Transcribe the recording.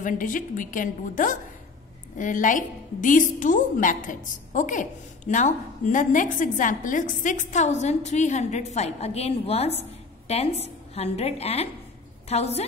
Digit, we can do the like these two methods. Okay. Now the next example is 6305. Again ones, tens, hundred and thousand.